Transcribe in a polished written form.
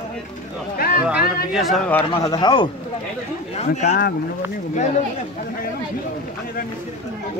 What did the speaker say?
अब हाम्रो विजय सरको घरमा खाजा खाऊ, अनि कहाँ घुम्नुपर्ने घुम्नु।